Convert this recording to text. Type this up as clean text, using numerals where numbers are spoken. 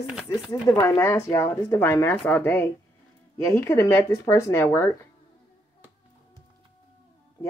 This is Divine Mass, y'all. This is Divine Mass all day. Yeah, he could have met this person at work.